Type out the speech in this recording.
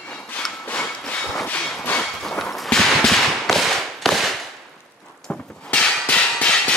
(no speech)